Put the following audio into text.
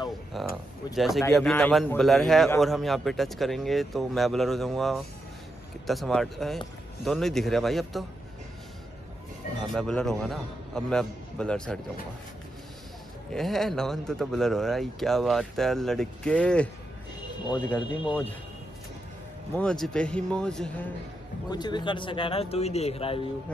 हाँ, जैसे कि अभी नमन ब्लर है और हम यहाँ पे टच करेंगे तो मैं ब्लर हो जाऊँगा। कितना स्मार्ट है, दोनों ही दिख रहे हैं भाई अब तो। हाँ मैं ब्लर होगा ना, अब मैं ब्लर से हट जाऊँगा। ये है नमन तो ब्लर हो रहा है, क्या बात है लड़के, मौज कर दी मौज, मौज पे ही मौज है। कुछ भी कर सका ना, तू ही देख रहा है व्यू।